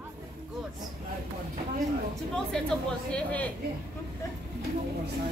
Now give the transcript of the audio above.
Good. Chu bo se chu bol the he.